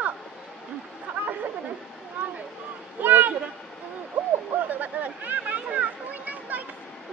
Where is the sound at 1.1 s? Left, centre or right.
Right.